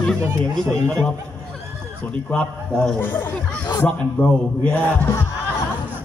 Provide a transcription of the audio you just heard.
กับเสียงที่ตัวเองก็ได้ สวัสดีครับ เออ Rock and roll yeah.